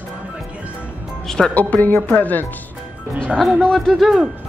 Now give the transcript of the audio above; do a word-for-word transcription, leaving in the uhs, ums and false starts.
Start opening your presents. I don't know what to do.